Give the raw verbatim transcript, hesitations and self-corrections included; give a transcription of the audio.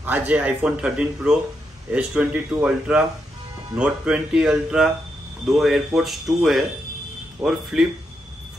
आज है iPhone thirteen Pro, S twenty two Ultra, Note twenty Ultra, दो AirPods to है और फ्लिप।